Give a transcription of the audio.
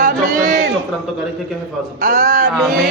চক্রান্তকারী থেকে হেফাজত করেন। আমিন।